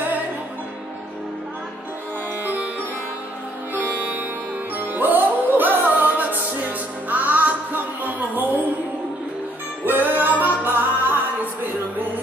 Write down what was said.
Oh, but since I come on home, well, my body's been a mess.